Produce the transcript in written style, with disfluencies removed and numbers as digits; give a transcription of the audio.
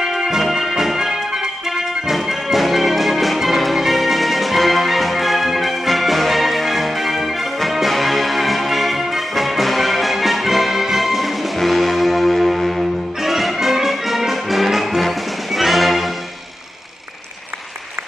(no speech)